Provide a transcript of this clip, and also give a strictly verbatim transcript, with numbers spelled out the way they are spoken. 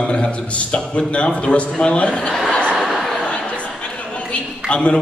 I'm gonna have to be stuck with now for the rest of my life? I just, I don't know, one week. I'm gonna.